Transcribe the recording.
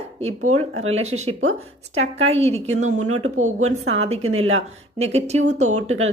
ഇപ്പോൾ റിലേഷൻഷിപ്പ് സ്റ്റക്കായി ഇരിക്കുന്നു, മുന്നോട്ട് പോകുവാൻ സാധിക്കുന്നില്ല. നെഗറ്റീവ് തോട്ടുകൾ.